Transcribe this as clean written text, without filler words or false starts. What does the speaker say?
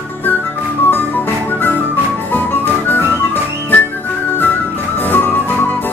(no speech)